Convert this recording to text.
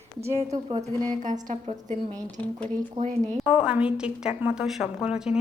যেহেতু প্রতিদিনের কাজটা প্রতিদিন মেনটেন করেই করে নিই, তো আমি ঠিকঠাক মতো সবগুলো জিনিস।